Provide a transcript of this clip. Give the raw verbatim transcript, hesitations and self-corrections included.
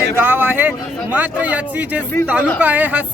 गाव आहे, मात्र याची जे तालुका आहे हा.